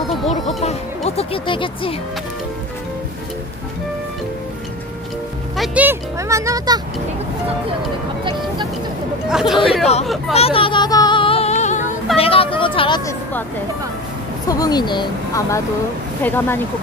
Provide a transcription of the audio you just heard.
나도 모르겠다. 어떻게 되겠지? 화이팅! 얼마 안 남았다. 개그 콘서트였는데 갑자기 인간극장 돼버렸어. 아, 저요? 따다다다. 내가 그거 잘할 수 있을 것 같아. 소붕이는 아마도 배가 많이